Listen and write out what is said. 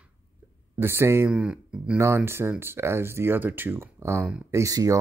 The same nonsense as the other two, ACR.